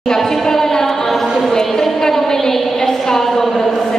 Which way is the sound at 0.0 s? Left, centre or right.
Centre.